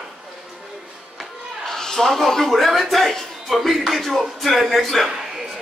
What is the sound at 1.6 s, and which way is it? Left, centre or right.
A man's voice, centre.